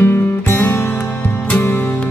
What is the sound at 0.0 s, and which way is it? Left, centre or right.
Music, left.